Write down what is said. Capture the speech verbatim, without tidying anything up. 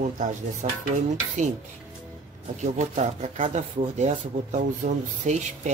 Montagem dessa flor é muito simples. Aqui eu vou estar, para cada flor dessa, eu vou estar usando seis pétalas.